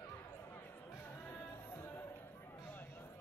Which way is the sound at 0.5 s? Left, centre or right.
Left.